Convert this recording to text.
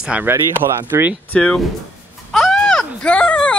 Time, ready? Hold on, 3, 2. Oh, girl!